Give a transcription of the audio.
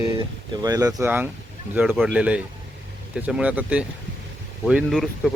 त्या बैलाचं अंग जड पडलेलं आहे, त्याच्यामुळे आता ते होईन दुरुस्त.